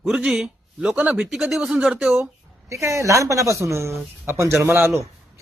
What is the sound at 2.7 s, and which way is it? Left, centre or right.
A man's voice, right.